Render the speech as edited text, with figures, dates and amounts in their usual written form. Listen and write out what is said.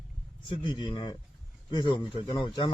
စစ်သည်တွေနဲ့တွေ့ဆုံပြီးတော့ ကျွန်တော်ကျန်း